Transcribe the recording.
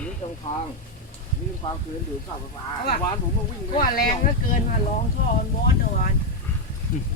นี่ตรงคลอง นี่ตรงคลองคืนดูดสอบไฟฟ้า วานผมมาวิ่ง ว่าแรงก็เกินมาลองท่อออนวอสวาน